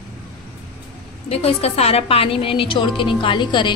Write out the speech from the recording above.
देखो इसका सारा पानी मैंने निचोड़ के निकाली करेले।